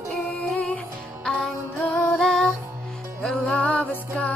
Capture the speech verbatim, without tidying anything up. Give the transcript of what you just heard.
Me, I know that your love is gone.